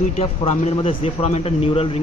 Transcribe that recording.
দুইটা ফোরামেনের মধ্যে যে ফোরামেনটা নিউরাল রিং।